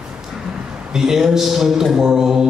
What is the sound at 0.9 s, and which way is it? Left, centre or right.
Speech, centre.